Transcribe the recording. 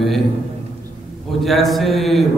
में वो जैसे।